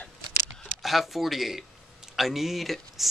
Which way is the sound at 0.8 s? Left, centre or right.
Centre.